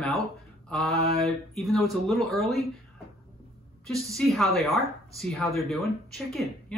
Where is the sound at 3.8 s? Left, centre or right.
Centre.